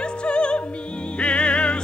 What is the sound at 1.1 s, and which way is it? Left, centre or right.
Music, left.